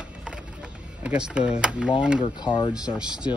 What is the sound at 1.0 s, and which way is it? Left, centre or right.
Speech, centre.